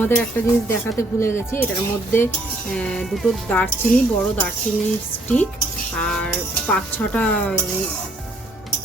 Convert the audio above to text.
আমাদের একটা জিনিস দেখাতে ভুলে গেছি, এটার মধ্যে দুটো দারচিনি, বড় দারচিনির স্টিক আর 5-6টা।